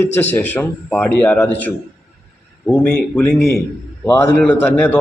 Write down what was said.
ശേഷം പാടി ആരാധിച്ചു. ഭൂമി കുലുങ്ങി, വാതിലുകൾ തന്നെ.